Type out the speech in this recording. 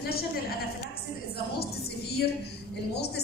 Definition، ال anaphylaxis is the most severe، ال most.